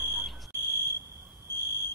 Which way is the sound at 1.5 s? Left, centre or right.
Left.